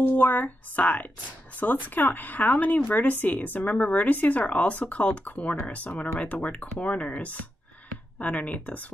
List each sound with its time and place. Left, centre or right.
0.0 s speech: left